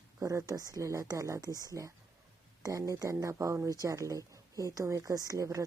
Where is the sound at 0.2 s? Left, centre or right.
Right.